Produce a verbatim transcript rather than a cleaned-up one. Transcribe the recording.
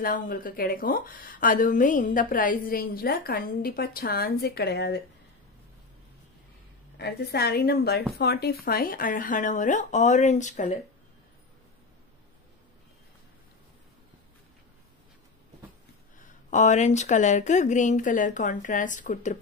உங்களுக்கு கிடைக்கும். அதுவுமே இந்த ப்ரைஸ் ரேஞ்சில் கண்டிப்பாக சான்ஸே கிடையாது. அடுத்து saree number forty five, அழகான ஒரு orange colour. Orange கலருக்கு green colour contrast கொடுத்துருப்பாங்க.